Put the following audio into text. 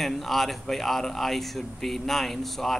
RF by RI should be 9, so